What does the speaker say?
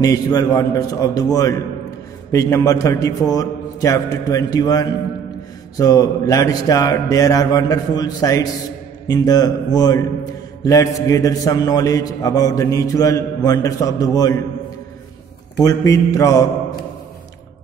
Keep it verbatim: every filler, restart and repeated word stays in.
Natural Wonders of the World. Page number thirty-four, chapter twenty-one. So let's start. There are wonderful sights in the world. Let's gather some knowledge about the natural wonders of the world. Pulpit Rock.